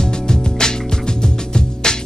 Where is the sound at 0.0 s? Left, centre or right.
Centre.